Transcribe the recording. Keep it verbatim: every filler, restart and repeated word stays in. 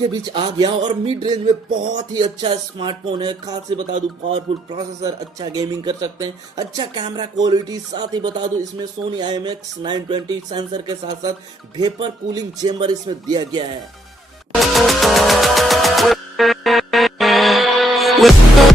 के बीच आ गया और मिड रेंज में बहुत ही अच्छा स्मार्टफोन है। खास से बता दूं पावरफुल प्रोसेसर, अच्छा गेमिंग कर सकते हैं, अच्छा कैमरा क्वालिटी। साथ ही बता दूं इसमें Sony I M X nine twenty sensor के साथ साथ vapour cooling chamber इसमें दिया गया है।